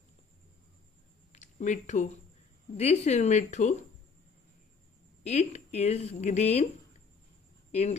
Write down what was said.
Mithu. This is Mithu. It is green in